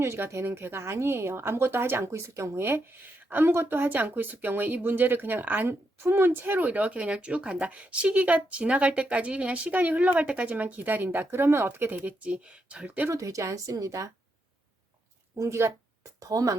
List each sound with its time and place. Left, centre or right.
0.0 s a woman's voice: right
2.0 s a woman's voice: right
3.4 s speech: right
12.2 s speech: centre
13.1 s speech: right
15.4 s a woman's voice: right
16.2 s speech: right